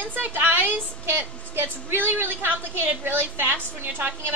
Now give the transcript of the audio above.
Insect eyes gets really, really complicated really fast when you're talking about.